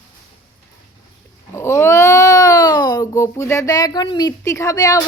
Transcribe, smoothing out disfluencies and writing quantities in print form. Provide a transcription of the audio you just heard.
ও গপু দাদা এখন মিত্তি খাবে আবার।